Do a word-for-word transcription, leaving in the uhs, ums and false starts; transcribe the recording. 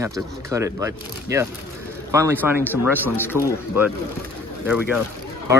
Have to cut it, but yeah, finally finding some wrestling's cool, but there we go. All